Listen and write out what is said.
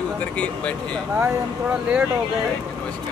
उतर के बैठे हैं। भाई हम थोड़ा लेट हो गए। नमस्कार।